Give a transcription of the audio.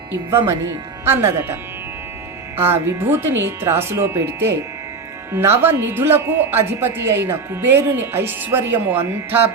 ఇవ్వమని అన్నదట. ఆ విభూతిని త్రాసులో పెడితే నవనిధులకు అధిపతి అయిన కుబేరుని ఐశ్వర్యము అంతా